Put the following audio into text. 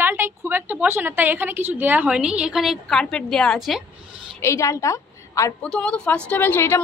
ডালটাই খুব একটা বসে না, তাই এখানে কিছু দেয়া হয়নি, এখানে কার্পেট দেয়া আছে এই ডালটা। আর প্রথমত ফার্স্ট টেবিল যেটা।